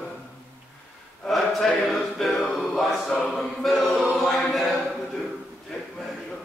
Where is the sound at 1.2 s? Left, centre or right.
Centre.